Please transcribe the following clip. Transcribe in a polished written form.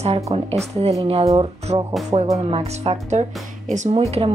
Con este delineador rojo fuego de Max Factor, es muy cremoso.